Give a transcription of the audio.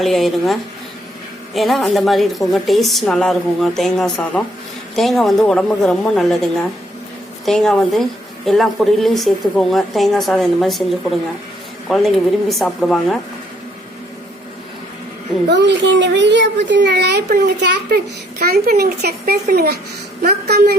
ஆயிருங்க. ஏன்னா அந்த மாதிரி இருக்குங்க, டேஸ்ட் நல்லா இருக்குங்க தேங்காய் சாதம். தேங்காய் வந்து உடம்புக்கு ரொம்ப நல்லதுங்க. தேங்காய் வந்து எல்லா பொரியலையும் சேர்த்துக்கோங்க. தேங்காய் சாதம் இந்த மாதிரி செஞ்சு கொடுங்க, குழந்தைங்க விரும்பி சாப்பிடுவாங்க. உங்களுக்கு இந்த வீடியோ பிடிச்சிருந்தா லைக் பண்ணுங்க, ஷேர் பண்ணுங்க, கமெண்ட் பண்ணுங்க, சப்ஸ்கிரைப் பண்ணுங்க. மறக்காம.